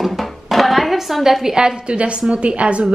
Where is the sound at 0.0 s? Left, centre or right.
Centre; by 1.8 s right.